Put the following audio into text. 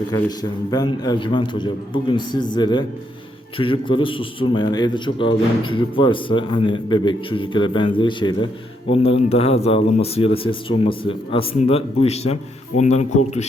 Kardeşlerim, ben Ercüment Hoca. Bugün sizlere çocukları susturma, yani evde çok ağlayan çocuk varsa, hani bebek, çocuk ya da benzeri şeyler, onların daha az ağlaması ya da sessiz olması, aslında bu işlem onların korktuğu